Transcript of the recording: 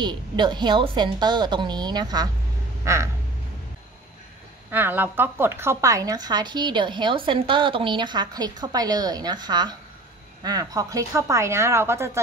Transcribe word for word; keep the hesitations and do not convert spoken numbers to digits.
The Help Center ตรงนี้นะคะ อ่า อ่าเราก็กดเข้าไปนะคะที่ The Help Center ตรงนี้นะคะ คลิกเข้าไปเลยนะคะ อ่าพอคลิกเข้าไปนะเราก็จะเจอ